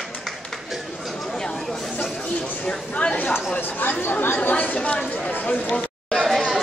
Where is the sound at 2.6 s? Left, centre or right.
Left.